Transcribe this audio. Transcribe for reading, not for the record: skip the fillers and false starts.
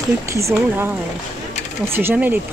Trucs qu'ils ont là, on ne sait jamais les prix.